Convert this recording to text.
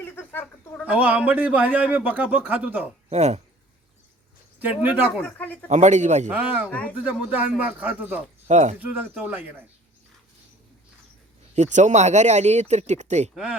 अहो, आंबटी भाजी आम्ही बकाबक खात होतो. चटणी टाकून. आंबाडीची भाजी. हा, मुद्दाचा मुद्दा आम्ही खात होतो. ती सुद्धा चव लागे नाही. ही चव महागारी आली तर टिकते. हा.